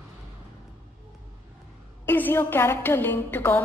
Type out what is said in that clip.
Is your character linked to